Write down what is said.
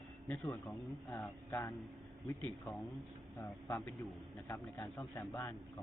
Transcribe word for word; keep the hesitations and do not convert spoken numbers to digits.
ในส่วนของเออการมิติของเออความเป็นอยู่นะครับในการซ่อมแซมบ้านของ